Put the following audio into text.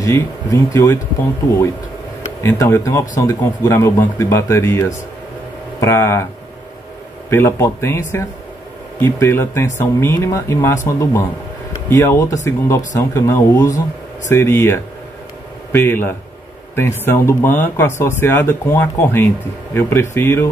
28.8. Então eu tenho a opção de configurar meu banco de baterias pela potência e pela tensão mínima e máxima do banco. E a outra segunda opção que eu não uso seria pela tensão do banco associada com a corrente. Eu prefiro